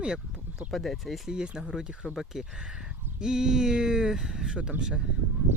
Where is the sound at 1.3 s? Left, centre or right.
Centre.